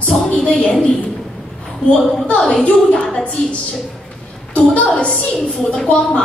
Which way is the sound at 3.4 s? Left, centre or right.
Left.